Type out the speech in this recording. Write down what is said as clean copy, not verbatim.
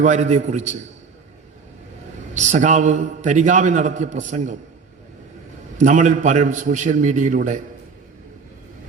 അനിവാര്യതയെക്കുറിച്ച് സഖാവ് തരിഗാമി നടത്തിയ പ്രസംഗം നമ്മളിൽ പലരും സോഷ്യൽ മീഡിയയിലൂടെ.